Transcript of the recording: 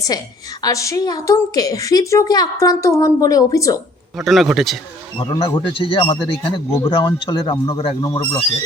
আর সেই আতঙ্কে হৃদরোগে আক্রান্ত হন বলে অভিযোগ। ঘটনা ঘটেছে। ঘটনা ঘটেছে যে আমাদের এখানে গোবরা অঞ্চলের রামনগর ১ নম্বর ব্লকে।